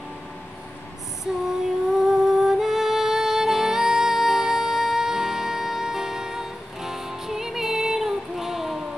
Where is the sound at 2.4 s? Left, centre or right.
Centre.